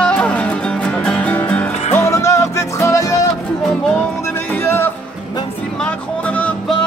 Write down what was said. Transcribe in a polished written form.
En l'honneur des travailleurs pour un monde meilleur, même si Macron ne veut pas.